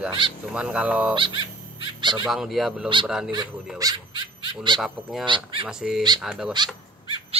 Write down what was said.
Ya, cuman kalau terbang dia belum berani bosku dia bosku. Ulu kapuknya masih ada bos.